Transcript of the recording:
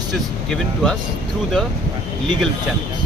Justice given to us through the legal channels.